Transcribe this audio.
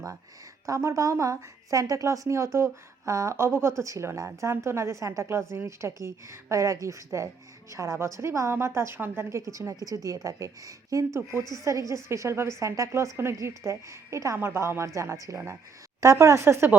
তো আমার বাবা মা সান্টা ক্লজ নিয়ে অত অবগত ছিল না, জানতো না যে সান্টা ক্লজ জিনিসটা কী বা এরা গিফট দেয়। সারা বছরই বাবা মা তার সন্তানকে কিছু না কিছু দিয়ে থাকে, কিন্তু 25 তারিখ যে স্পেশালভাবে সান্টা ক্লজ কোনো গিফট দেয়, এটা আমার বাবা মার জানা ছিল না। তারপর আস্তে আস্তে।